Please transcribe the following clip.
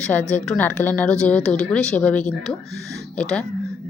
সাহায্যে একটু নারকেলের নাড়ু যেভাবে তৈরি করি সেভাবে কিন্তু এটা।